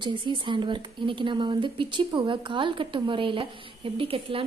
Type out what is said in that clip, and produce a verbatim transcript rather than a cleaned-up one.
Jessie's hand work. இன்றைக்கி நம்ம வந்து பிச்சி பூவை கால் கட்டு முறையில் எப்படி கட்டலான்னு.